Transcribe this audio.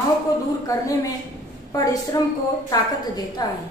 को दूर करने में परिश्रम को ताकत देता है।